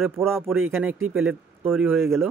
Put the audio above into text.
পুরোপুরি এখানে একটি প্লেট তৈরি হয়ে গেল।